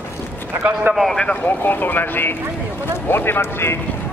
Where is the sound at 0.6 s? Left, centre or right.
Right.